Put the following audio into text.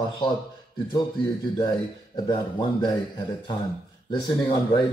My heart to talk to you today about one day at a time. Listening on radio.